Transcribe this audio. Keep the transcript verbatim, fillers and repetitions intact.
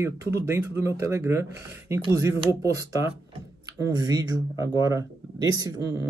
Tudo dentro do meu Telegram. Inclusive eu vou postar um vídeo agora, nesse um,